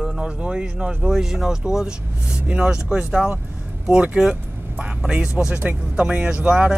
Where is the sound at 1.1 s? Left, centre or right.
Centre.